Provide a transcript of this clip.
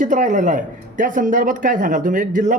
राहिलेला आहे, त्या संदर्भात काय सांगाल तुम्ही? एक जिल्हा.